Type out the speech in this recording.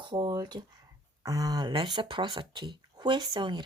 Called reciprocity, 호혜성이라고.